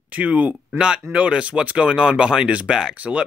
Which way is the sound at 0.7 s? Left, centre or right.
Centre.